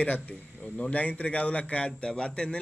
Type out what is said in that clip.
Espérate, o no le han entregado la carta, va a tener.